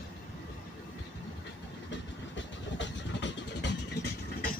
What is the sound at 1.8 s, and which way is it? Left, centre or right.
Vehicle, left.